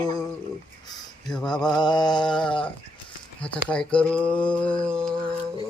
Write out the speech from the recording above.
हे बाबा, आता काय करू?